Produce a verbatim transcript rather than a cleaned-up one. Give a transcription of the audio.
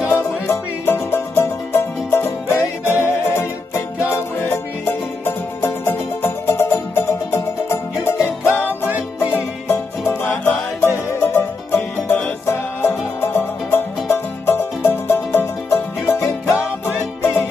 Come with me, baby, you can come with me. You can come with me to my island in the sun. You can come with me.